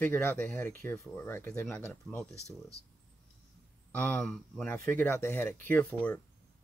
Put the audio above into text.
Figured out they had a cure for it, right? Because they're not going to promote this to us. When I figured out they had a cure for it,